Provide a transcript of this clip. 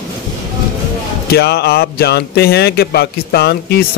क्या आप जानते हैं कि पाकिस्तान की